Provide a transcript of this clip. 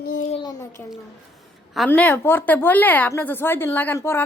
নিয়ে গেল না কেন? আপনি পড়তে বললে আপনি তো 6 দিন লাগান পড়ার।